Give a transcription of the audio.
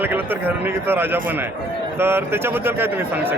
गेलं तर घरणीचा राजा पण आहे, तर त्याच्याबद्दल काय तुम्ही सांगू शकता?